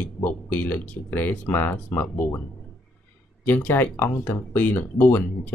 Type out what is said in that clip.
X បូក2លើកជាការ៉េស្មើ4។ យើងចែកអង្គទាំងពីរនឹង4។